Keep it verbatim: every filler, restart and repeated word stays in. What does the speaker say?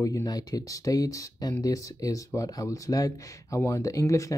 United States, and this is what I will select. I want the English language.